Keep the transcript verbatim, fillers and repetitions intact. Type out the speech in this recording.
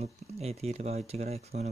ඒ තීරය පාවිච්චි කරා x ඕන.